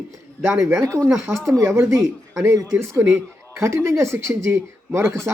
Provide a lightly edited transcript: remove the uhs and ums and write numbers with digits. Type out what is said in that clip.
దాని వెనక ఉన్న హస్తం ఎవరిది అనేది తెలుసుకొని కఠినంగా శిక్షించి మరొకసారి.